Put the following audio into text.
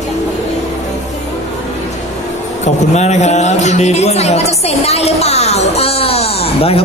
ขอบคุณมากนะครับ ยินดีด้วยนะครับ ไม่แน่ใจว่าจะเซ็นได้หรือเปล่า ได้ครับ